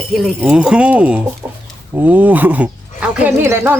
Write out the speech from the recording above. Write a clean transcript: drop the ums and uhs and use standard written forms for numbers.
ที่นี่ โอ้โห โอ้ เอาแค่นี้แหละเนาะ